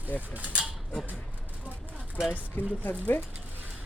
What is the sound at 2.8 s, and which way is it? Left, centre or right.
Speech, left.